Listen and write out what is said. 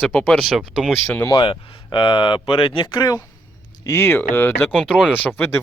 Це по-перше, тому що немає передніх крил. І для контролю, щоб ви дивилися.